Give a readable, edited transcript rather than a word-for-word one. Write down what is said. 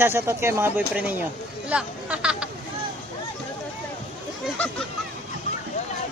Shoutout kayo mga boyfriend ninyo. Wala.